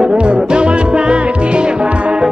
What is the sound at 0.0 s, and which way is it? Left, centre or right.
Music, right.